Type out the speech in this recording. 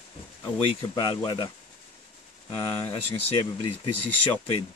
A week of bad weather. As you can see, everybody's busy shopping.